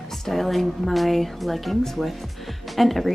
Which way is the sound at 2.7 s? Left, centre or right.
Centre.